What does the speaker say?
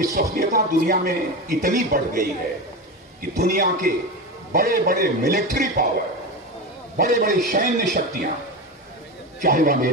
विश्वसनीयता दुनिया में इतनी बढ़ गई है कि दुनिया के बड़े बड़े मिलिट्री पावर, बड़े बड़े सैन्य शक्तियां, चाहे वह।